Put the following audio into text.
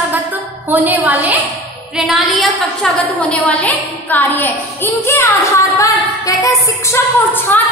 होने वाले प्रणाली या कक्षागत होने वाले कार्य, इनके आधार पर कहते हैं शिक्षक और छात्र।